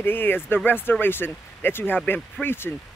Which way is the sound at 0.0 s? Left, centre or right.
Left.